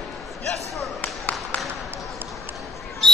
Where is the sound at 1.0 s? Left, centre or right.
Left.